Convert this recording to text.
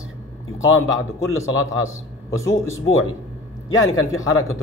يقام بعد كل صلاة عصر، وسوق أسبوعي، يعني كان في حركة.